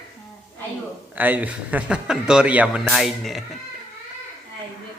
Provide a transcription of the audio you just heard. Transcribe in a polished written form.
આવ્યો. આવ્યો દોરિયામાં નાઈને.